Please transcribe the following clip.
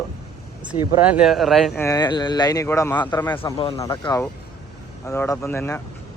Zebra ലൈനിൽ കൂടെ മാത്രമേ സംഭവം നടക്കാവൂ. അതോടൊപ്പം തന്നെ.